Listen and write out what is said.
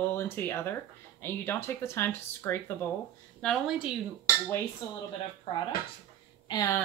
Bowl into the other, and you don't take the time to scrape the bowl, not only do you waste a little bit of product and